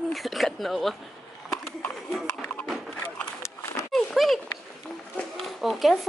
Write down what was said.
Look at Noah. Hey, quick! Oh, careful.